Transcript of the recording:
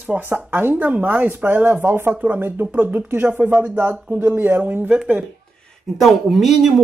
Esforçar ainda mais para elevar o faturamento de um produto que já foi validado quando ele era um MVP. Então, o mínimo